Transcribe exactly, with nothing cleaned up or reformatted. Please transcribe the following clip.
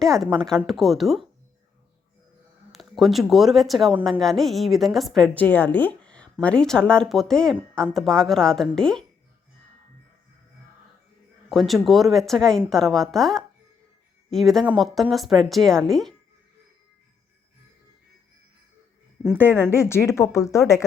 అది మనకు అంటుకోదు. కొంచెం గోరువెచ్చగా ఉండంగానే ఈ విధంగా స్ప్రెడ్ చేయాలి. మరీ చల్లారిపోతే అంత బాగా రాదండి. కొంచెం గోరువెచ్చగా అయిన తర్వాత ఈ విధంగా మొత్తంగా స్ప్రెడ్ చేయాలి. అంతేనండి, జీడిపప్పులతో డెకరేట్.